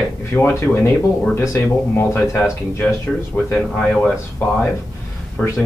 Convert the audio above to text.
If you want to enable or disable multitasking gestures within iOS 5, first thing